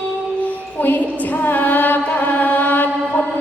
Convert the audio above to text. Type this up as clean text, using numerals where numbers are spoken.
วิชาการคุณ